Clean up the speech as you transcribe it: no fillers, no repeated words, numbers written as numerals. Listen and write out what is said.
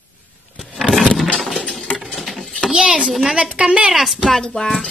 Jezu, nawet kamera spadła.